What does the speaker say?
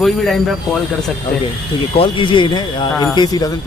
कोई भी टाइम पे आप कॉल कर सकते हैं। ओके ठीक है, कॉल कीजिए इन्हें in case he doesn't.